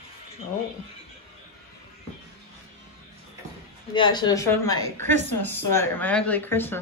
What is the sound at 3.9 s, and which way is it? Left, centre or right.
Speech, centre.